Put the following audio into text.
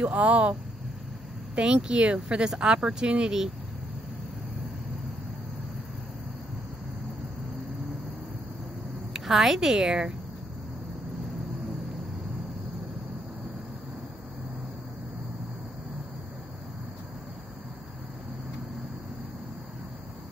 All. Thank you for this opportunity. Hi there.